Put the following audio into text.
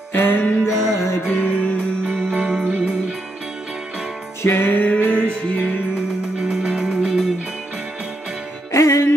And I do cherish you. And